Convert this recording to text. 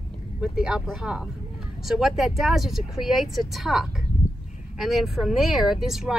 with the upper half. So what that does is it creates a tuck. And then from there, this right